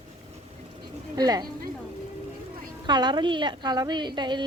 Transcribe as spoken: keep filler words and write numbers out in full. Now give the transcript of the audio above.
അല്ലേ? കളറില്ല, കളർ.